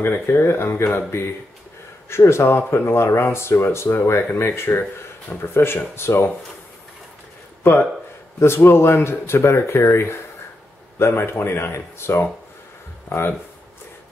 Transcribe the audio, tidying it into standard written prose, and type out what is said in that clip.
Going to carry it, I'm going to be sure as hell putting a lot of rounds through it, so that way I can make sure I'm proficient. So, but this will lend to better carry than my 29. So,